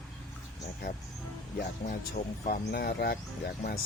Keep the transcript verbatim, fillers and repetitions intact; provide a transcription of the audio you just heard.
นะครับ อยากมาชมความน่ารัก อยากมา